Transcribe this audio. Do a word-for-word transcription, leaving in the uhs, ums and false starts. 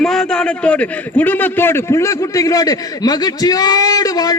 சமாதானத்தோடு, குடும்பத்தோடு, புள்ள குட்டிகளோடு மகிழ்ச்சியோடு வாழ்.